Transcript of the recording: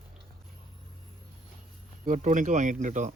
Liver tonic വാങ്ങിയിട്ടുണ്ട് കേട്ടോ.